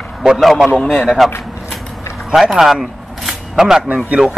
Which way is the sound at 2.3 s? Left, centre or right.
Centre.